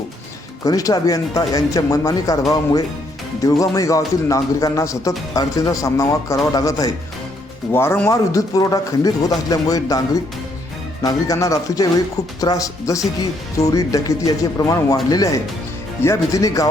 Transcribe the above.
कनिष्ठ अभियंता यांच्या मनमानी कारभारामुळे देऊळगाव गावातील नागरिकांना सतत अडचणीचा सामना करावा लागत आहे. वारंवार विद्युत पुरवठा खंडित होत असल्यामुळे नागरिकांना रात्रीच्या वेळी खूप त्रास, जसे की चोरी, डकेती याचे प्रमाण वाढलेले आहे. या भीतीने गावात.